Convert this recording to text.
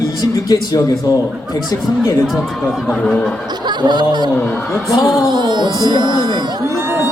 26개 지역에서 113개 네트워크가 된다고요. 와우. 역시 하나은행.